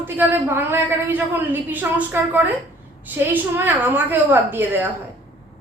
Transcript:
পরবর্তীকালে বাংলা একাডেমি যখন লিপি সংস্কার করে, সেই সময় আমাকেও বাদ দিয়ে দেওয়া হয়।